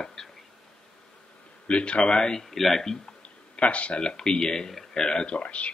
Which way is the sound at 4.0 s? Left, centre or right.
Left.